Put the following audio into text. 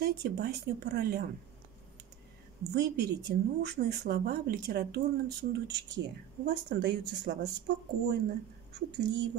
Читайте басню по ролям. Выберите нужные слова в литературном сундучке. У вас там даются слова «спокойно», «шутливо».